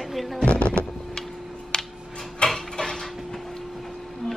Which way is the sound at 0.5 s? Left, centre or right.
Left.